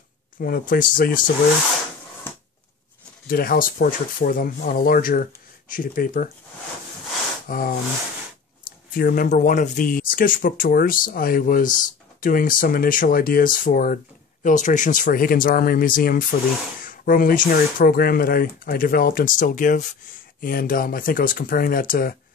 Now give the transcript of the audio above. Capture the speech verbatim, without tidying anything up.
One of the places I used to live. Did a house portrait for them on a larger sheet of paper. Um, if you remember one of the sketchbook tours, I was doing some initial ideas for illustrations for Higgins Armory Museum for the Roman Legionary program that I, I developed and still give. And um, I think I was comparing that to